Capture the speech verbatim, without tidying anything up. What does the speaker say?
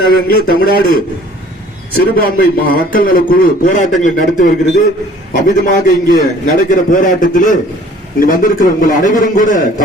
நகரங்களில் தமிழ்நாடு சிறுபான்மை ம- மக்கள் நலக்குழு போராட்டங்களை நடத்தி வருகிறது. அவ்விதமாக இங்கே நடக்கிற போராட்டத்திலே இங்கு வந்திருக்கிற உங்கள் அனைவரும் கூட.